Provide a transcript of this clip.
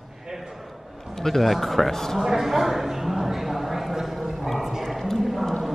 Look at that crest.